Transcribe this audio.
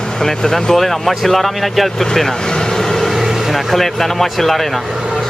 Klientlardan to'la yana mashinalar ham yana kelib turibdi yana. Yana klientlarning mashinalari yana.